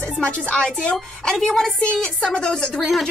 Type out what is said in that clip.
As much as I do. And if you want to see some of those 300